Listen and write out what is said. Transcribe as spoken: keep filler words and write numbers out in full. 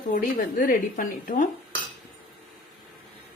பொடி வந்து ரெடி பண்ணிட்டோம்.